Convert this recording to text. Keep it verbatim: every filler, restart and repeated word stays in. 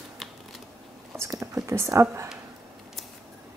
Just gonna put this up.